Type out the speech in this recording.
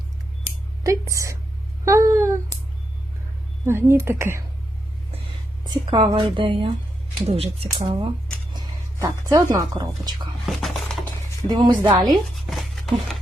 Тиць. А, гнітики. Цікава ідея. Дуже цікава. Так, це одна коробочка. Дивимось далі.